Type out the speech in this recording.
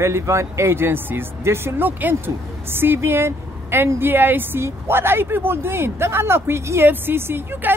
Relevant agencies, they should look into CBN, NDIC. What are you people doing? Dan Allah ku EFCC, you guys.